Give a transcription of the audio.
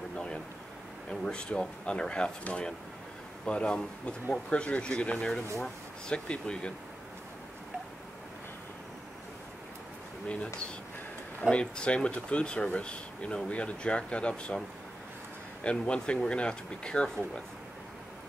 A million, and we're still under half a million. But with the more prisoners you get in there, the more sick people you get. I mean, same with the food service. You know, we had to jack that up some. And one thing we're going to have to be careful with.